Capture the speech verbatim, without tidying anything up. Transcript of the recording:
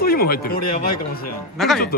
当いいもの入ってる。これやばいかもしれん。中身。